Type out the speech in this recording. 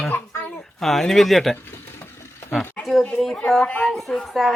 ആ, ഇനി വലിയേട്ടൻ. ആ. 2, 3, 4, 5, 6, 7.